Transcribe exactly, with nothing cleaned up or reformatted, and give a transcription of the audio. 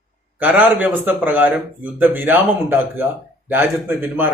കരാർ വ്യവസ്ഥ പ്രകാരം യുദ്ധവിരാമമുണ്ടാക്കുക, രാജ്യത്തിന് പിന്മാറാൻ.